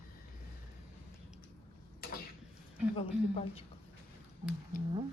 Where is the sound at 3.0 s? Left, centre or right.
Left.